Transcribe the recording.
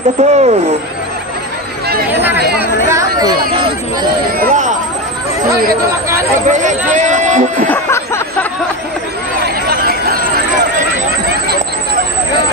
Betul.